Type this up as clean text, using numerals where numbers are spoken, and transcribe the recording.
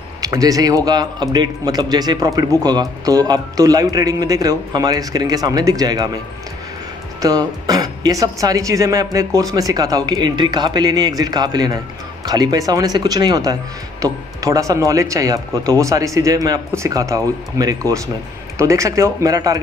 जैसे ही होगा अपडेट, मतलब जैसे ही प्रॉफिट बुक होगा तो आप तो लाइव ट्रेडिंग में देख रहे हो, हमारे स्क्रीन के सामने दिख जाएगा हमें। तो ये सब सारी चीज़ें मैं अपने कोर्स में सिखाता हूँ कि एंट्री कहाँ पे लेनी है, एग्जिट कहाँ पे लेना है। खाली पैसा होने से कुछ नहीं होता है, तो थोड़ा सा नॉलेज चाहिए आपको, तो वो सारी चीज़ें मैं आपको सिखाता हूँ मेरे कोर्स में। तो देख सकते हो मेरा टारगेट।